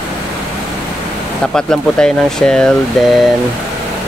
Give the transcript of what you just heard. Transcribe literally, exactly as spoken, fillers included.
Tapat lang po tayo ng Shell, then.